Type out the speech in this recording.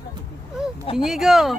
Inigo.